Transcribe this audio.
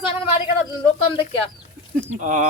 আমার মালিকানা লোক কম দেখিয়া।